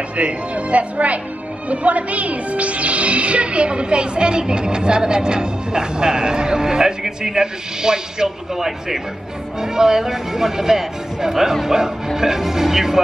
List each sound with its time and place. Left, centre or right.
0.1 s speech: right; by 13.0 s centre